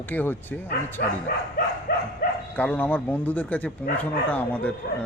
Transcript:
ওকে হচ্ছে আমি ছাড়ি না, কারণ আমার বন্ধুদের কাছে পৌঁছানোটা আমাদের।